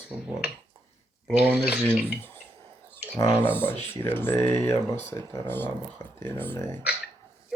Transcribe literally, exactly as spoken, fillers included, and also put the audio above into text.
Свобода. Повне звільнення. Гала башіра лея, басетара лаба хатира лея.